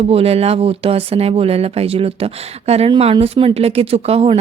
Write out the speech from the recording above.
बोलायला हवं होतं, असं नाही बोलायला पाहिजे होतं. कारण माणूस म्हटलं की चुका होणार.